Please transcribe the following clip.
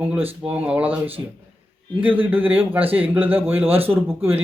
பொங்கல் வச்சுட்டு போவாங்க, அவ்வளோதான் விஷயம். இங்கே இருந்துக்கிட்டு இருக்கிறையோ கடைசியாக எங்களுக்கு தான் கோயில் வருஷம் ஒரு புக்கு வெளியே.